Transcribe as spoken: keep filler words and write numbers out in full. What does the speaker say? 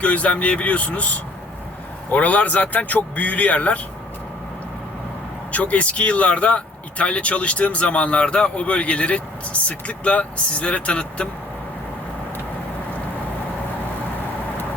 Gözlemleyebiliyorsunuz. Oralar zaten çok büyülü yerler. Çok eski yıllarda İtalya çalıştığım zamanlarda o bölgeleri sıklıkla sizlere tanıttım.